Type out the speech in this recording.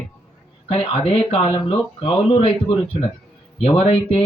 కానీ అదే కాలంలో కౌలు రైతు గురించి ఉన్నది. ఎవరైతే